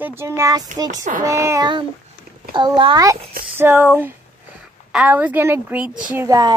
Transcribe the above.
The gymnastics fam a lot, so I was gonna greet you guys.